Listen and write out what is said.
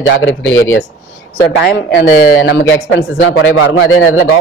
Geographical areas. So time அந்த நமக்கு எக்ஸ்பென்சஸ்லாம் குறைவாக இருக்கும். அதே நேரத்தில்.